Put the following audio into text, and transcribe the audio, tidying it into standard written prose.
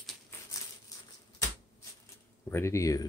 Ready to use.